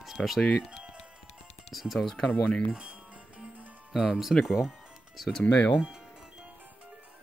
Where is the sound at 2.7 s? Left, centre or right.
Right.